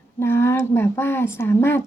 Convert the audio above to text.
นะแบบว่าสามารถ